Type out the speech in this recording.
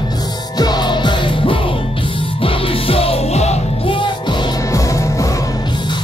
Y'all make room when we show up. What?